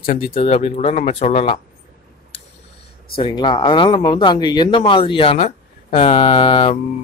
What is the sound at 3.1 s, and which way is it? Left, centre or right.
Speech, centre.